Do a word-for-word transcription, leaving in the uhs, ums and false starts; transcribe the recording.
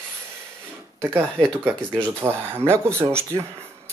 Така, ето как изглежда това мляко. Все още.